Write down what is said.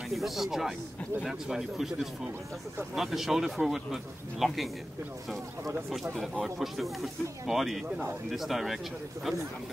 When you strike, that's when you push this forward. Not the shoulder forward, but locking it. So push the body in this direction. Look, I'm